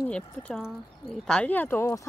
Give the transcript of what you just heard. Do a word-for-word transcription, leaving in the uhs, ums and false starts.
예쁘죠. 이 달리아도.